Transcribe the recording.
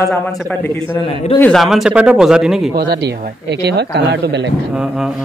German Sheppard দেখিছেনে নাই? এইটো এই জাৰ্মান চেপাৰ্ডৰ প্ৰজাতি নেকি? প্ৰজাতি হয়, একেই হয়, কালাৰটো বেলেগ।